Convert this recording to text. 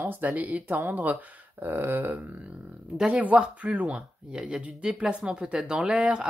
D'aller étendre, d'aller voir plus loin. Il y a du déplacement peut-être dans l'air.